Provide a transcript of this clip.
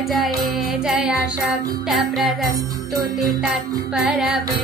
जये जय शब्दप्रदस्तुति तत्पर.